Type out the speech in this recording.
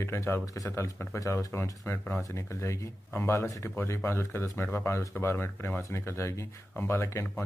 Train 4:47 पर, 4:49 पर वहाँ से निकल जाएगी। अम्बाला सिटी पहुंचेगी 5:10 पर, 5:12 पर वहाँ से निकल जाएगी। अम्बाला कैंट।